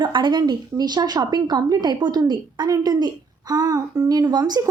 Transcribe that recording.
అడగండి, నిషా shopping complete అయిపోతుంది అని అంటుంది. నేను వంశీ.